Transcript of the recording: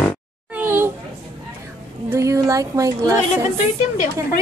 Hi. Do you like my glasses? 11:30 hindi ako.